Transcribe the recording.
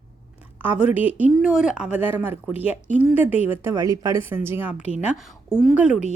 அவருடைய இன்னொரு அவதாரமாக இருக்கக்கூடிய இந்த தெய்வத்தை வழிபாடு செஞ்சீங்க அப்படின்னா உங்களுடைய